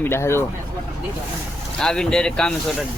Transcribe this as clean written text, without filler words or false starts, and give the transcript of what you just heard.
જો આવીને ડાયરેક્ટ કામે સોટા.